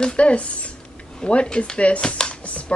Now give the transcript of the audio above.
What is this? What is this?